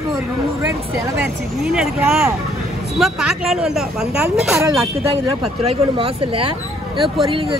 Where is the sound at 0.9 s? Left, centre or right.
Centre.